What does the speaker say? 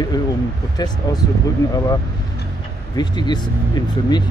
Um Protest auszudrücken, aber wichtig ist für mich.